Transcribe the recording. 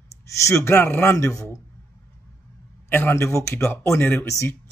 Ce grand rendez-vous, un rendez-vous qui doit honorer aussi.